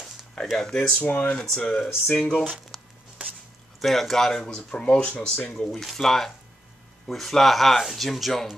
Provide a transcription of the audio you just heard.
I got this one. It's a single. I think I got it. It was a promotional single. We Fly High, Jim Jones.